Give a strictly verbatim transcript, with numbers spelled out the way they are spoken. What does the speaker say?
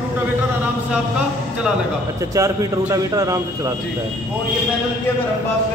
Rotavator आराम से आपका चला लेगा। अच्छा, चार फीट रोटावेटर आराम से चला सकता है। और ये पैनल की अगर हम बात